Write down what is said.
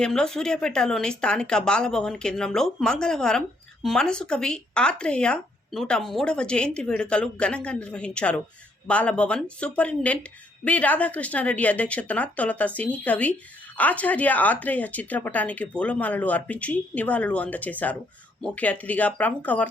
సూర్యాపేటలోని స్థానిక బాలభవన్ కేంద్రంలో మంగళవారం మనసు కవి ఆత్రేయ 103వ జయంతి వేడుకలు ఘనంగా నిర్వహించారు. బాలభవన్ సూపరింటెండెంట్ బి రాధాకృష్ణారెడ్డి అధ్యక్షతన తొలుత సినీ కవి ఆచార్య ఆత్రేయ చిత్రపటానికి పూలమాలలు అర్పించి నివాళులు అందజేశారు. ముఖ్య అతిథిగా ప్రముఖ